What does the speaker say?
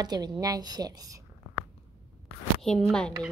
Doing 9 shifts. He might be.